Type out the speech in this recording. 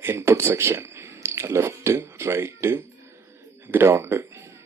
Input section, left, right, ground.